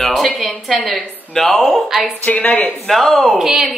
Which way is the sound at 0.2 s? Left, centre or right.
Centre.